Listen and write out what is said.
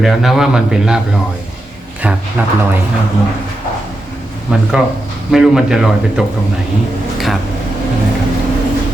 แล้วนะว่ามันเป็นลาภลอย ครับลาภลอย ลาภลอย มันก็ไม่รู้มันจะลอยไปตกตรงไหน ครับ ใช่ไหมครับ